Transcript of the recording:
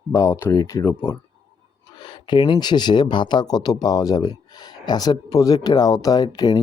বা অথরিটির ওপর। ট্রেনিং শেষে ভাতা কত পাওয়া যাবে? অ্যাসেট প্রজেক্টের আওতায় ট্রেনিং।